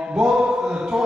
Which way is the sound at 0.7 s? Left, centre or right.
Right.